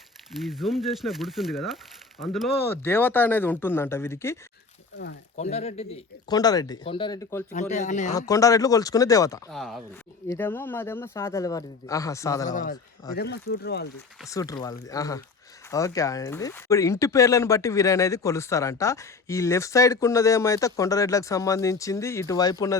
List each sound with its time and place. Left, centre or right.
0.4 s speech: centre
4.9 s speech: left
5.5 s speech: centre
7.5 s speech: centre
12.5 s speech: left
14.2 s speech: centre